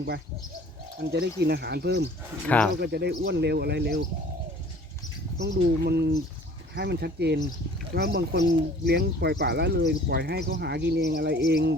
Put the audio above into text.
ไป มันจะได้กินอาหารเพิ่ม ครับ มันก็จะได้อ้วนเร็วอะไรเร็ว ต้องดูมันให้มันชัดเจน แล้วบางคนเลี้ยงปล่อยป่าละเลย ปล่อยให้เขาหากินเองอะไรเอง